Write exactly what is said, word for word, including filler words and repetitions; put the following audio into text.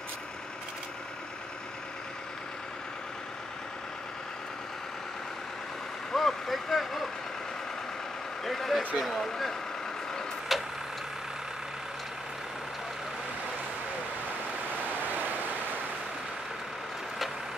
Hop bekle hop. Bekle. Geçiyorum abi.